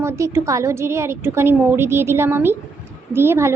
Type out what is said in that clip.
মধ্যে একটু কালো জিরে আর একটুখানি মৌরি দিয়ে দিলাম আমি, দিয়ে ভালো।